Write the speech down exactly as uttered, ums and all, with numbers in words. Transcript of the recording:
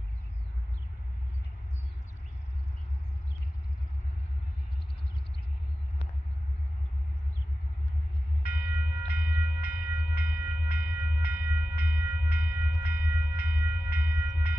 (no speech)